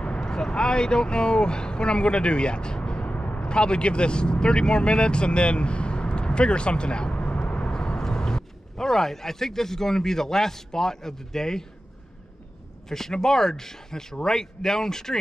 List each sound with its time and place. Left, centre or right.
0.2 s speech: centre; by 3.4 s left
3.4 s speech: left
7.4 s vehicle: left
7.7 s speech: centre
12.8 s speech: centre